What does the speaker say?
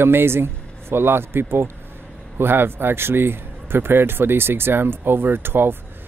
Amazing for a lot of people who have actually prepared for this exam over 12.